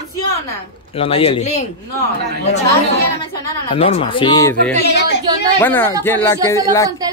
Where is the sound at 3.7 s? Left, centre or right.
Left.